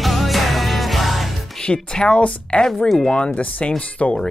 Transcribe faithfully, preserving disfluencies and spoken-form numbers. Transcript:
She tells everyone the same story.